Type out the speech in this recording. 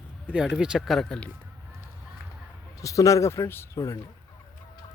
ఇది అడవి చక్కెర కల్లి. చూస్తున్నారుగా ఫ్రెండ్స్, చూడండి.